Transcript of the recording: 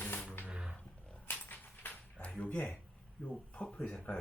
아, 요게 요 purple 색깔.